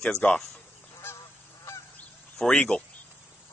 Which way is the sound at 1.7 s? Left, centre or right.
Left.